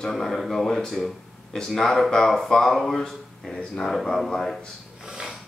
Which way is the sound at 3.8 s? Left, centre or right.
Centre.